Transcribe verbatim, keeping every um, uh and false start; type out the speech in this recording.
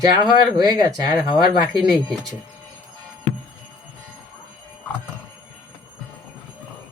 যা হওয়ার হয়ে গেছে, আর হওয়ার বাকি নেই কিছু।